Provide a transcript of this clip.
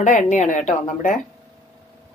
എണ്ണയാണ് കേട്ടോ നമ്മുടെ.